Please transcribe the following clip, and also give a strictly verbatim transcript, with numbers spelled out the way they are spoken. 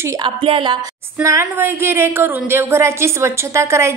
आपल्याला स्नान वगैरे करून देवघराची स्वच्छता करायची.